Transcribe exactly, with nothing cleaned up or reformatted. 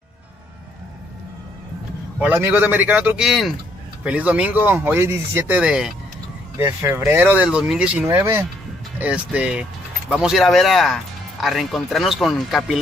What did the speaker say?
Hola amigos de Americano Trucking, feliz domingo. Hoy es diecisiete de, de febrero del dos mil diecinueve. Este, vamos a ir a ver a, a reencontrarnos con Capilé.